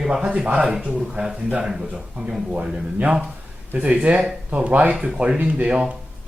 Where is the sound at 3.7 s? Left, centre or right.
Right.